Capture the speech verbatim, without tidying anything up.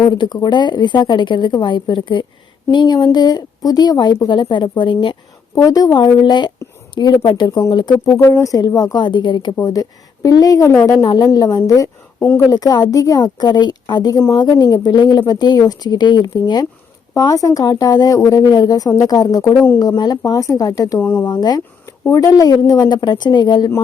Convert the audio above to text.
போகிறதுக்கு கூட விசா கிடைக்கிறதுக்கு வாய்ப்பு இருக்குது. நீங்கள் வந்து புதிய வாய்ப்புகளை பெற போகிறீங்க. பொது வாழ்வில் ஈடுபட்டிருக்கவங்களுக்கு புகழும் செல்வாக்கும் அதிகரிக்க போகுது. பிள்ளைகளோட நலனில் வந்து உங்களுக்கு அதிக அக்கறை, அதிகமாக நீங்கள் பிள்ளைங்களை பற்றியே யோசிச்சுக்கிட்டே இருப்பீங்க. பாசம் காட்டாத உறவினர்கள், சொந்தக்காரங்க கூட உங்கள் மேலே பாசம் காட்ட துவங்குவாங்க. உடலில் இருந்து வந்த பிரச்சனைகள்.